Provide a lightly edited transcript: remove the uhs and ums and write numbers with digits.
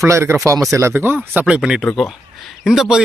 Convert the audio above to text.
ஃபுல்லாக இருக்கிற ஃபார்மர்ஸ் எல்லாத்துக்கும் சப்ளை பண்ணிகிட்ருக்கோம். இந்த பகுதி.